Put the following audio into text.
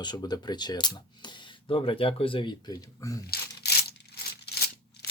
Що буде причетна. Добре, дякую за відповідь.